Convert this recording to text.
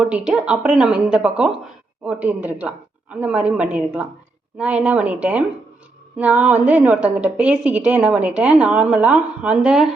ஓட்டிட்டு அப்புறம் நம்ம இந்த பக்கம் ஓட்டி இருந்திருக்கலாம். அந்த மாதிரியும் பண்ணியிருக்கலாம். நான் என்ன பண்ணிட்டேன், நான் வந்து இன்னொருத்தவங்கிட்ட பேசிக்கிட்டே என்ன பண்ணிட்டேன், நார்மலாக அந்த.